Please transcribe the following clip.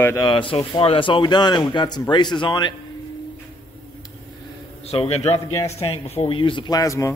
But so far, that's all we've done, and we got some braces on it. So we're gonna drop the gas tank before we use the plasma.